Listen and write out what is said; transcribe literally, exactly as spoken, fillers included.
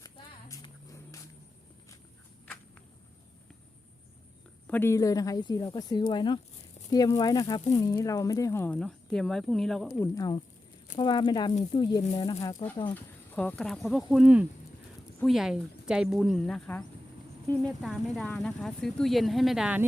พอดีเลยนะคะ FC เราก็ซื้อไว้เนาะเตรียมไว้นะคะพรุ่งนี้เราไม่ได้ห่อเนาะเตรียมไว้พรุ่งนี้เราก็อุ่นเอา เพราะว่าแม่ดามีตู้เย็นแล้วนะคะ ก็ต้องขอกราบขอบพระคุณ ผู้ใหญ่ใจบุญนะคะ ที่เมตตาแม่ดานะคะ ซื้อตู้เย็นให้แม่ดา